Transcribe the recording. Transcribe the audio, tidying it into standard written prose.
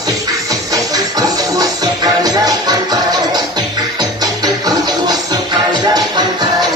Kupu-kupu sepanjang pantai, kupu-kupu sepanjang pantai.